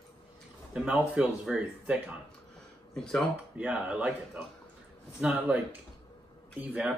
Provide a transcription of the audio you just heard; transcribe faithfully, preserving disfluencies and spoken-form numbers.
The mouthfeel is very thick on it. Think so? Yeah, I like it though. It's not like evaporated.